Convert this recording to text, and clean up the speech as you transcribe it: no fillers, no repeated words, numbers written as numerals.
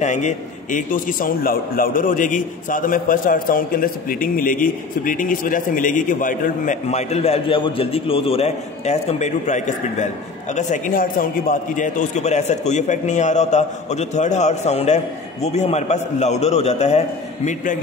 आएंगे, एक तो उसकी साउंड लाउडर हो जाएगी, साथ हमें first heart sound के अंदर स्प्लिटिंग मिलेगी। स्प्लिटिंग इस वजह से मिलेगी कि माइट्रल वाल्व जो है वो जल्दी क्लोज हो रहा है as compare to tricuspid valve. अगर second heart sound की बात की जाए तो उसके ऊपर ऐसा कोई इफेक्ट नहीं आ रहा होता, और जो third heart sound है वो भी हमारे पास लाउडर हो जाता है। मिड।